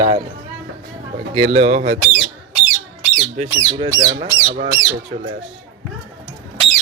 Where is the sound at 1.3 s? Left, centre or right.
Right.